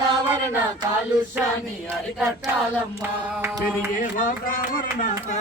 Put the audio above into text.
వాతావరణ కాలుష్యాన్ని అరికట్టాలమ్మా. పెరిగే వాతావరణ.